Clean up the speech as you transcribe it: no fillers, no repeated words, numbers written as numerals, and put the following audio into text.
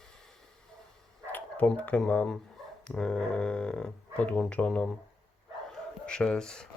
Pompkę mam podłączoną przez